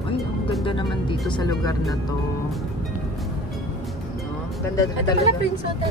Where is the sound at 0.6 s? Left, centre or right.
Centre.